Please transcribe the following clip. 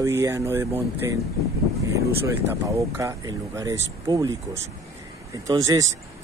No desmonten el uso del tapaboca en lugares públicos. Entonces,